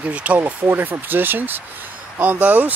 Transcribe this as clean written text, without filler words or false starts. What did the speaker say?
Gives you a total of 4 different positions on those.